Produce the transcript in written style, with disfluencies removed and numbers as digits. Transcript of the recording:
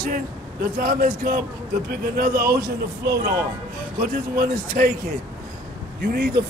The time has come to pick another ocean to float on, because this one is taken. You need to.